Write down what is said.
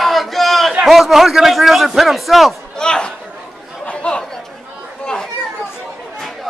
Oh, God. Balls Mahoney's gonna make sure he doesn't pin himself.